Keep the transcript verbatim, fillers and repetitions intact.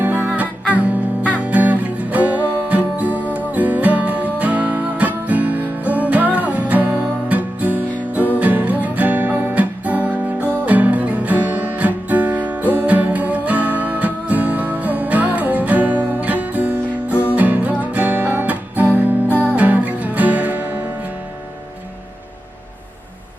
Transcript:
บานอ่ะอ่ะ โอ้ โอ้ โอ้ โอ้ โอ้โอ้ โอ้ โอ้ โอ้โอ้